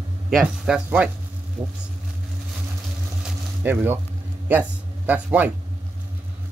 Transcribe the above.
Yes, that's right. Whoops. There we go. Yes, that's right.